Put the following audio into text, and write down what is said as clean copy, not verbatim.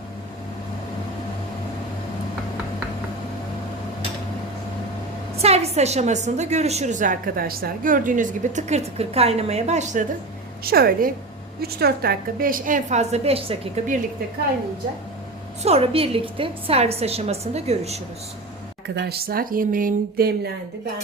Servis aşamasında görüşürüz arkadaşlar. Gördüğünüz gibi tıkır tıkır kaynamaya başladı. Şöyle 3-4 dakika, 5, en fazla 5 dakika birlikte kaynayacak. Sonra birlikte servis aşamasında görüşürüz. Arkadaşlar, yemeğim demlendi. Ben